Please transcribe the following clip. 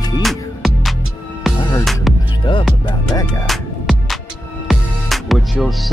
Chief. I heard some stuff about that guy. Which you'll